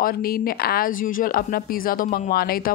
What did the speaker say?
और नींद ने एज यूजुअल अपना पिज़्ज़ा तो मंगवाना ही था।